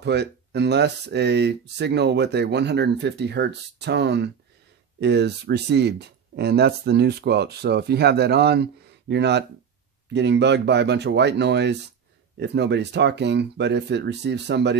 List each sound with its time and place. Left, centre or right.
0.0 s speech: right